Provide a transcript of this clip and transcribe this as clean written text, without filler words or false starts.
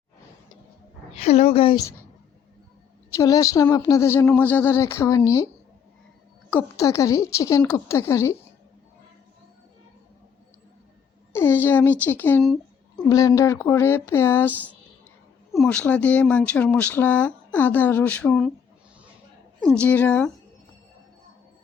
Hello guys, চলে আসলাম আপনাদের জন্য মজাদার এক খাবার নিয়ে, কোপ্তা কারি, চিকেন কোপ্তা কারি। এই যে আমি চিকেন ব্লেন্ডার করে পেঁয়াজ মশলা দিয়ে, মাংসের মশলা, আদা, রসুন, জিরা।